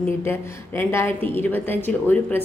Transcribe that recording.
പിന്നിട്ട് 2025-ൽ ഒരു.